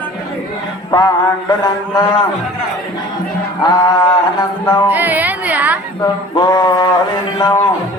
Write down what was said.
పాండురంగం ఆనందం గోవిందం.